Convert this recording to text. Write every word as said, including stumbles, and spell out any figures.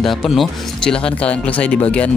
Udah penuh, silahkan kalian klik saja di bagian.